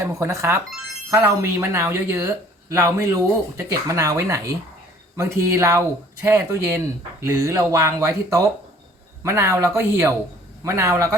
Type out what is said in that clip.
มงคลนะครับ ถ้าเรามีมะนาวเยอะๆ เราไม่รู้จะเก็บมะนาวไว้ไหน บางทีเราแช่ตู้เย็นหรือเราวางไว้ที่โต๊ะ มะนาวเราก็เหี่ยว มะนาวเราก็